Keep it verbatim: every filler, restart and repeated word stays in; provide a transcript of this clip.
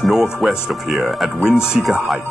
Northwest of here at Windseeker Heights.